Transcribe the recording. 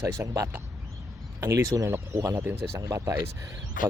Sa isang bata. Ang lesson na nakukuha natin sa isang bata is pag